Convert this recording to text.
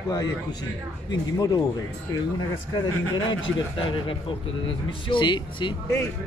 Guai è così. Quindi motore, una cascata di ingranaggi per dare il rapporto di trasmissione. Sì. E